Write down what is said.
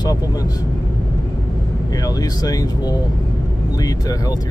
Supplements. You know, these things will lead to healthier.